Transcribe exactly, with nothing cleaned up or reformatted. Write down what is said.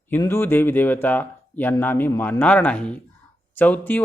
हिंदू देवी देवता यांना मी मानणार नाही. चौथी.